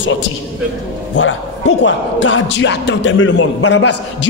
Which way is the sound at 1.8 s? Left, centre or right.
Left.